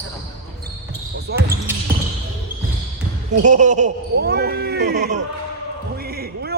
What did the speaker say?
어, 쏘리. 오. 오이. 오이. 뭐야?